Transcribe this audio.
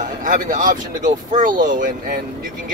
Having the option to go furlough and you can get